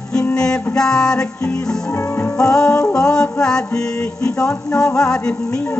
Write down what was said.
He never got a kiss. Oh, Lord, he don't know what it means.